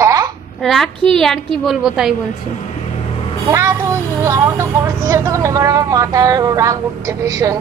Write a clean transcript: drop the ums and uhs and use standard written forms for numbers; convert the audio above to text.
হ্যাঁ রাখি, আর কি বলবো তাই বলছি। না তুই আমাকে বলেছিস যতক্ষণ, এবার আমার মাথার রাগ উঠছে ভীষণ।